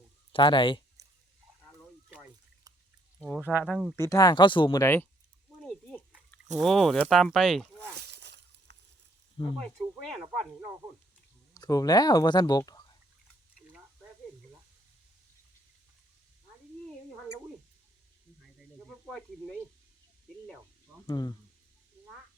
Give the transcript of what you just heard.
สาใด สาลอยจอย โอ้ สาทั้งติดทางเขาสูบมื้อใด มื้อนี้ติ โอ้ เดี๋ยวตามไป ว่า เอาไปสูบแม่ละปั้นนี่เนาะพุ่น สูบแล้วบ่ทันบก ละแป๊บเห็นพุ่นละ หาดีๆ อยู่หั่นละอุ้ย อย่าไปปล่อยถิ่มเลย เห็นแล้ว ละ